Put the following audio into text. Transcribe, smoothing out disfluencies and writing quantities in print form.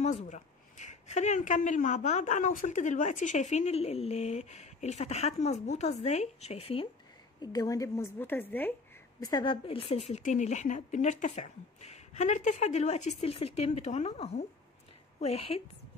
المازوره. خلينا نكمل مع بعض. أنا وصلت دلوقتي، شايفين الفتحات مظبوطة إزاي، شايفين الجوانب مظبوطة إزاي بسبب السلسلتين اللي إحنا بنرتفعهم. هنرتفع دلوقتي السلسلتين بتوعنا اهو، واحد.